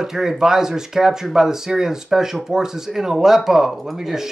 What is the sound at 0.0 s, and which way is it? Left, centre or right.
Speech, centre.